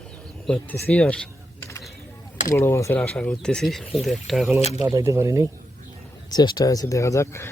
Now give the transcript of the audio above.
মারতেছি আর বড় মাছের আশা করতেছি, কিন্তু একটা এখনো বাঁধাইতে পারিনি। চেষ্টা আছে, দেখা যাক।